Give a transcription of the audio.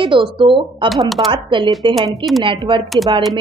दोस्तों, अब हम बात कर लेते हैं इनकी नेटवर्थ के बारे में।